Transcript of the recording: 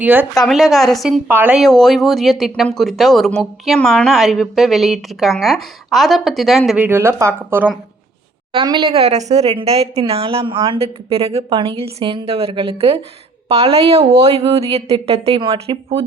தமிழக அரசின் பழைய ஓய்வூதிய திட்டம் குறித்த ஒரு முக்கியமான அறிவிப்பை வெளியிட்டிருக்காங்க. அதை பற்றி தான் இந்த வீடியோவில் பார்க்க போகிறோம். தமிழக அரசு 2004ஆம் ஆண்டுக்கு பிறகு பணியில் சேர்ந்தவர்களுக்கு பழைய ஓய்வூதிய திட்டத்தை மாற்றி புதிய.